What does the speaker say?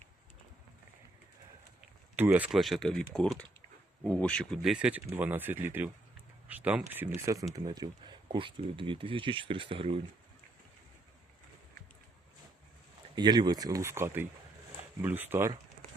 Туя складчата Віпкорд у горщику 10-12 літрів. Штамб 70 см. Коштує 2400 гривень. Ялівець лускатий Blue Star.